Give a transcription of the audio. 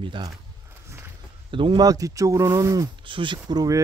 농막 뒤쪽으로는 수십 그루의